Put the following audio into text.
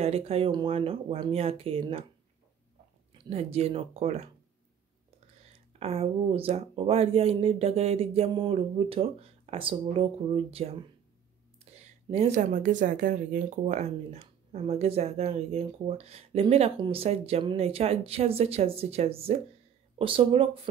Yalekayo omwana wa myaka 4 n'ajja eno okukola. Abuuza oba ali alina eddagala eriggyamu olubuto asobole okuluggyamu. Naye nze amagezi agange ge nkuwa Amina, amagezi agange ge nkuwa, lemera ku musajja munne, kyazze kyazze kyazze osobole okufuna.